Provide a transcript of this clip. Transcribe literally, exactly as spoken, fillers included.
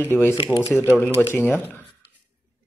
Device close ചെയ്തിട്ട് എവിടെയെങ്കിലും വെച്ച് കഴിഞ്ഞാൽ.